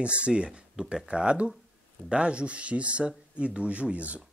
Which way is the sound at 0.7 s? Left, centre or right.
Centre.